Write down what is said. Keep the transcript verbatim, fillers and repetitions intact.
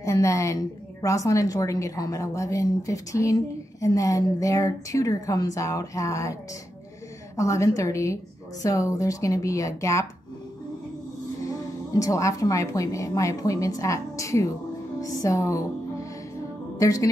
And then Rosalind and Jordan get home at eleven fifteen, and then their tutor comes out at eleven thirty. So there's gonna be a gap until after my appointment. My appointment's at two. So there's gonna